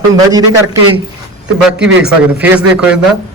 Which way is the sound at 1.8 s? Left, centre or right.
Centre.